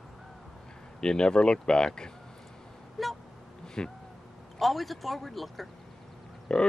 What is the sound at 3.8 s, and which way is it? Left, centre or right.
Speech, left.